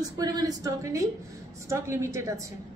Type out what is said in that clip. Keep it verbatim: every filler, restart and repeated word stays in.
পরিমাণে স্টকে নেই, স্টক লিমিটেড আছে।